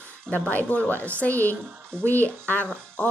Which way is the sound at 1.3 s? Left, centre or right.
Right.